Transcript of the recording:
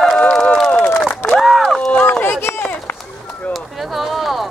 와, 100일. 그래서.